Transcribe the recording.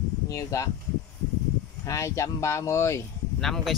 Nhiêu ta? 230, 5 cây.